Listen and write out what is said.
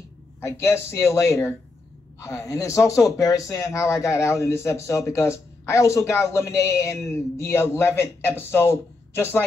I guess see you later. And it's also embarrassing how I got out in this episode because I also got eliminated in the 11th episode, just like.